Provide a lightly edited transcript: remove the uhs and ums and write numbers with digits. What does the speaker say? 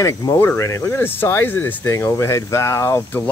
Motor in it. Look at the size of this thing. Overhead valve,